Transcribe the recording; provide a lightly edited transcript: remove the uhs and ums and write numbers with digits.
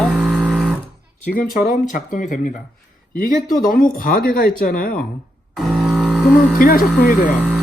지금처럼 작동이 됩니다. 이게 또 너무 과하게가 있잖아요. 그러면 그냥 작동이 돼요.